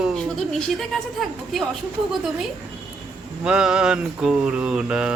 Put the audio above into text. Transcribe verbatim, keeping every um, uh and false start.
শুধু নিশীথের কাছে থাকবো, কি অসভ্য গো তুমি। মান করো না।